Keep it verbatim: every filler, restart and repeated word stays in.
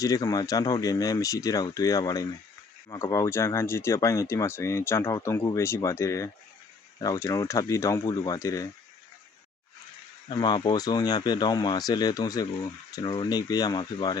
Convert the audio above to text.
ကြည့်တဲ့ခါမှာကျမ်းထောက်တွေအများကြီးမရှိသေးတာကိုတွေ့ရပါလိမ့်မယ်။မှာကမ္ဘာဦးကျမ်းခန်းကြီးတစ်အပိုဒ်ငယ်တစ်မှာဆိုရင်ကျမ်းထောက်သုံးခုပဲရှိပါသေးတယ်။အဲ့ဒါကိုကျွန်တော်တို့ထပ်ပြီး down ဖို့လိုပါသေးတယ်။အဲ့မှာပေါ်ဆုံးညာဘက်ထောင့်မှာစက်လေးသုံးစက်ကိုကျွန်တော်တို့နှိပ်ပေးရမှာဖြစ်ပါတယ်။